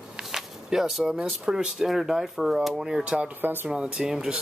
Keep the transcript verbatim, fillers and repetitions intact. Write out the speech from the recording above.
Yeah, so I mean, it's pretty much standard night for uh, one of your top defensemen on the team. Just